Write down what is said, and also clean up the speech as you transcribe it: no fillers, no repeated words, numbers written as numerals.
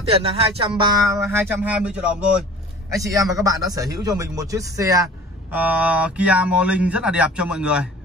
Tiền là 220 triệu đồng thôi. Anh chị em và các bạn đã sở hữu cho mình một chiếc xe Kia Morning rất là đẹp cho mọi người.